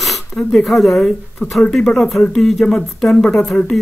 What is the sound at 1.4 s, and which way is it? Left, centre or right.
Speech, left.